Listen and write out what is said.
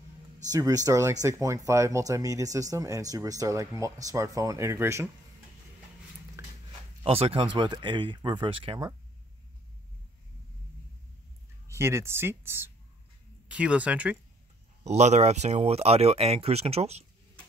Subaru Starlink 6.5 multimedia system and Subaru Starlink smartphone integration. Also comes with a reverse camera, heated seats, keyless entry, leather wrapped steering wheel with audio and cruise controls.